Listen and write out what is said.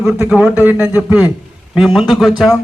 గుర్తుకి ఓటేయండి అని చెప్పి మీ ముందుకు వచ్చాం.